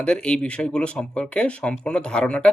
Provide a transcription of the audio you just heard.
এই বিষয়গুলো সম্পর্কে সম্পূর্ণ ধারণাটা।